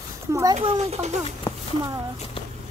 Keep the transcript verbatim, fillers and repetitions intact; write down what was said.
Tomorrow. Right when we go home. Tomorrow.